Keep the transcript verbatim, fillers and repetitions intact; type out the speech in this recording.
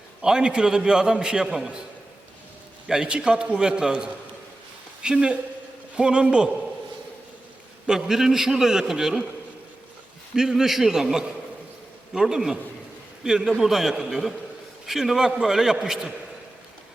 Aynı kiloda bir adam bir şey yapamaz. Yani iki kat kuvvet lazım. Şimdi konum bu. Bak birini şurada yakalıyorum. Birini şuradan bak. Gördün mü? Birini de buradan yakalıyorum. Şimdi bak böyle yapıştım.